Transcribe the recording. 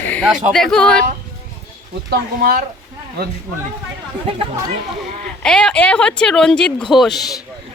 দেখুন। উত্তম কুমার, রঞ্জিত মল্লিক। এ হচ্ছে রঞ্জিত ঘোষ।